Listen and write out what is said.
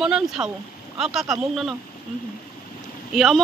Mono sao. O kaka muk nono. Omo.